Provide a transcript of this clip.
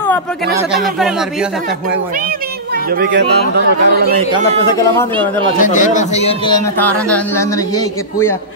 Porque nosotros nunca lo hemos visto. Este juego ya. Yo vi que estaba montando el carro la mexicana, pensé que la mano iba a vender la chatarrera. Pensé yo que me estaba agarrando la energía y que puya.